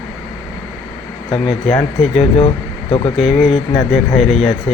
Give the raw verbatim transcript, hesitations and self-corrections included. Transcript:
તમે ધ્યાનથી જોજો તો કંઈક એવી રીતના દેખાઈ રહ્યા છે.